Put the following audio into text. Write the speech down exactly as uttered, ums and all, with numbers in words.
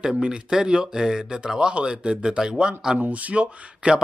El Ministerio eh, de Trabajo de, de, de Taiwán anunció que a